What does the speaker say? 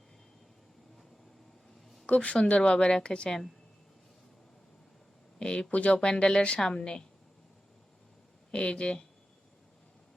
খুব সুন্দরভাবে রেখেছেন এই পুজো প্যান্ডেলের সামনে। এই যে।